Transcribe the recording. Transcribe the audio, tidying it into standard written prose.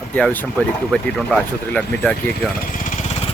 അത്യാവശ്യം പരിക്ക് പറ്റിയിട്ടുണ്ട്. ആശുപത്രിയിൽ അഡ്മിറ്റ് ആക്കിയേക്കാണ്.